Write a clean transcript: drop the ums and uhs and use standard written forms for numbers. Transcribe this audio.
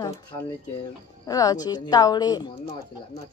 Là chỉ tàu đi.